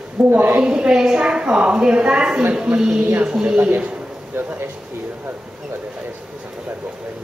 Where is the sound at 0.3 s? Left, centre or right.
Right.